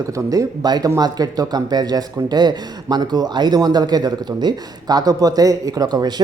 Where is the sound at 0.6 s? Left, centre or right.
Right.